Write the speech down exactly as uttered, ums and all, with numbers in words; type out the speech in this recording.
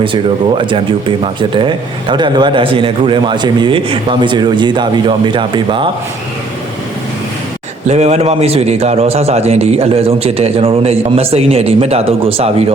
မိတ်ဆွေတို့ကိုအကြံပြုပေးမှာဖြစ်တယ်။နောက်ထပ်လိုအပ်တာရှိရင်လည်း group ထဲမှာအချိန်မီဓမ္မမိတ်ဆွေတို့ရေးသားပြီးတော့မေးထားပေးပါ။ Level oneဓမ္မမိတ်ဆွေတွေကတော့ဆဆချင်းဒီအလွယ်ဆုံးဖြစ်တဲ့ကျွန်တော်တို့နဲ့မစိမ့်နဲ့ဒီမေတ္တာသုတ်ကိုစပြီးတော့။